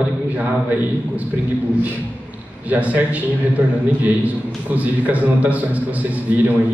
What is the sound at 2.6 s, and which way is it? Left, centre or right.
A man's voice, centre.